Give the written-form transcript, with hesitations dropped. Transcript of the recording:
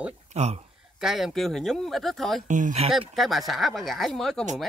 Cây em kêu thì nhúm ít ít thôi. Cái bà xã bà gãi mới có mười mấy.